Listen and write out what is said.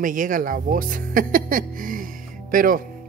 Me llega la voz. Pero.